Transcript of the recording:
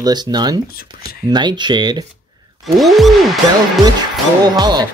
List None, Nightshade. Ooh, Bell's Witch full holo.